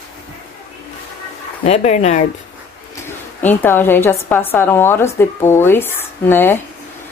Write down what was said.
Né, Bernardo? Então, gente, já se passaram horas depois, né?